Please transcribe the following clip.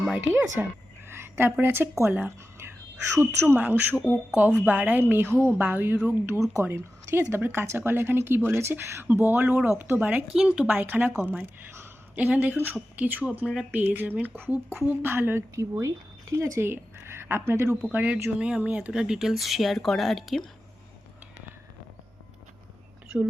ঠিক আছে। তারপরে আছে কলা, সূত্র মাংস ও কফ বাড়ায়, মেহ ও বায়ু রোগ দূর করে, ঠিক আছে। তারপরে কাঁচা কলা এখানে কি বলেছে, বল ও রক্ত বাড়ায় কিন্তু পায়খানা কমায়। এখানে দেখুন সব কিছু আপনারা পেয়ে যাবেন। খুব খুব ভালো একটি বই, ঠিক আছে। আপনাদের উপকারের জন্যই আমি এতটা ডিটেলস শেয়ার করা আর কি। চলুন।